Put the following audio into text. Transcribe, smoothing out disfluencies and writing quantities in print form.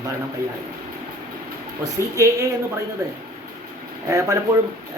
ഭരണം കൈയാളിയത്. അപ്പോൾ CAA എന്ന് പറയുന്നത് പലപ്പോഴും